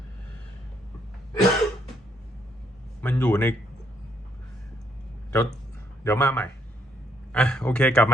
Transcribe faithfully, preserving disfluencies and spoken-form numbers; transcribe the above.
มันอยู่ใน เดี๋ยวเดี๋ยวมาใหม่ อ่ะ โอเคกลับมา